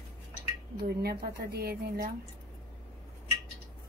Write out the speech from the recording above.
ধনিয়া পাতা দিয়ে দিলাম।